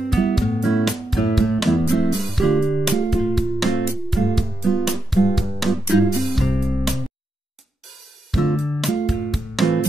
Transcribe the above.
(no speech)